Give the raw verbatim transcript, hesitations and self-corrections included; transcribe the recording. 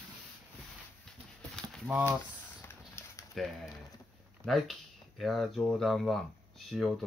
いきます。で、ナイキエアジョーダンワン仕様。